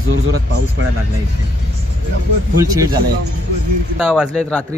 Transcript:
जोर जोरात पाऊस पडायला लागला इथे, फुल चिड झालाय. आता वाजलेत रात्री.